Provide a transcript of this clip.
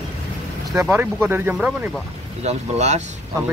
Setiap hari buka dari jam berapa nih, Pak? Di jam 11 sampai.